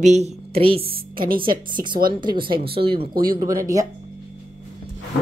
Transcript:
3 kani siya 613 usay musuyo mukuyog ba na diha.